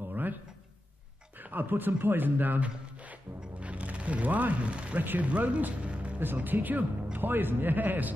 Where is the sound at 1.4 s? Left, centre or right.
Right.